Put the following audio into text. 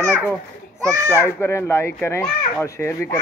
Channel को subscribe करें, like करें और शेयर भी करें।